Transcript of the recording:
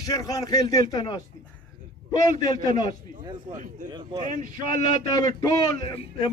شیر خان خیل دلته ناست دي، ټول دلته ناست دي. انشاءالله دا ټول.